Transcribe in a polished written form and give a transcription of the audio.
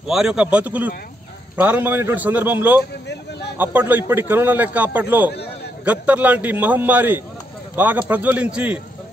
వారి యొక్క బతుకులు ప్రారంభమైనటువంటి సందర్భంలో అప్పట్లో ఇప్పటి కరోనా లెక్క అప్పట్లో గత్తర్ లాంటి మహమ్మారి బాగా ప్రజ్వలించి.